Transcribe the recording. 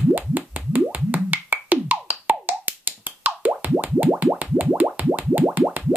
(no speech)